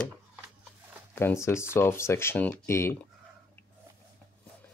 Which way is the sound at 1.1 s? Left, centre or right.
Centre.